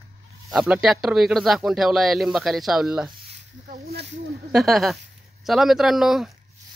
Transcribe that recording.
आपला ट्रॅक्टर बी इकडे झाकून ठेवला आहे लिंबाखाली सावलीला. चला मित्रांनो.